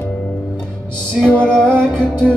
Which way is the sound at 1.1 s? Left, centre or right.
Centre.